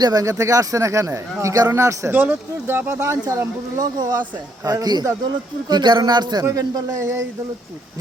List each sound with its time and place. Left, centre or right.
0.0 s speech: right
2.1 s speech: right
3.2 s speech: right
4.6 s speech: right
5.6 s a man's voice: right
6.5 s speech: right